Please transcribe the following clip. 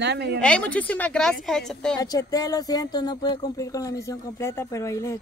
Ey, muchísimas gracias, HT. HT, lo siento, no pude cumplir con la misión completa, pero ahí les